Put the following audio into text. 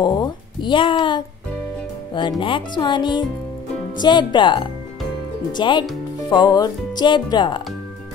Yak. The next one is zebra. Z for zebra.